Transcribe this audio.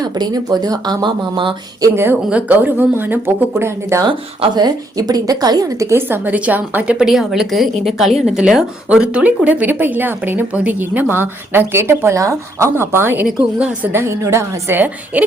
அப்படின்னு போது, ஆமா மாமா, எங்க உங்க கௌரவமான போகக்கூடாதுன்னு தான் அவ இப்படி இந்த கல்யாணத்துக்கே சம்மதிச்சா. மற்றபடி அவளுக்கு இந்த கல்யாணத்துல ஒரு துளி கூட விருப்பம் இல்லை அப்படின்னு போது, என்னம்மா நான் கேட்ட போலாம்? ஆமாப்பா, எனக்கு உங்க ஆசை தான் என்னோட ஆசை. எனக்கு